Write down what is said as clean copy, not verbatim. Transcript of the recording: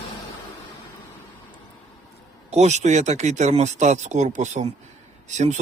Коштує такий термостат з корпусом.